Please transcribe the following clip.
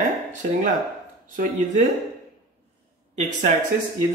சரிங்களா? ஸோ இது X axis, இது.